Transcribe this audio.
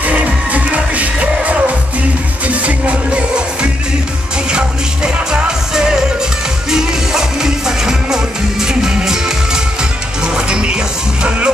Ich glaub, ich stehe auf die, ich singe ein Lied für dich und kann nicht mehr sehen. Ich hab mich verknallt in dich. Nach dem ersten Hallo.